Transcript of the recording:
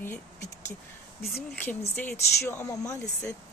Bitki. Bizim ülkemizde yetişiyor ama maalesef.